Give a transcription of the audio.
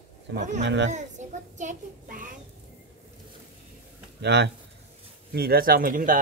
Sẽ mọc nhanh lên. Sẽ có trái các bạn. Rồi, như đã xong thì chúng ta.